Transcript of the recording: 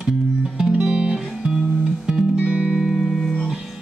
(no speech)